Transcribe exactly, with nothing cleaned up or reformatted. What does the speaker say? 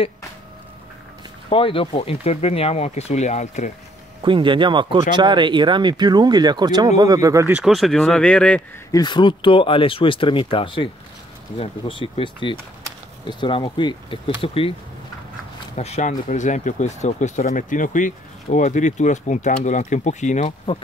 Poi dopo interveniamo anche sulle altre. Quindi andiamo a accorciare Facciamo i rami più lunghi, li accorciamo proprio per quel discorso di non sì. avere il frutto alle sue estremità. Sì, ad esempio così, questi, questo ramo qui e questo qui, lasciando per esempio questo, questo ramettino qui, o addirittura spuntandolo anche un pochino. Ok.